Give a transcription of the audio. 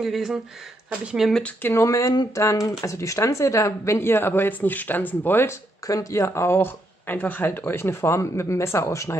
Gewesen, habe ich mir mitgenommen. Dann, also die Stanze, da, wenn ihr aber jetzt nicht stanzen wollt, könnt ihr auch einfach halt euch eine Form mit dem Messer ausschneiden.